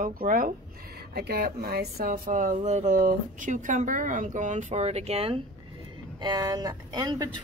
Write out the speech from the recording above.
Grow. I got myself a little cucumber. I'm going for it again. And in between.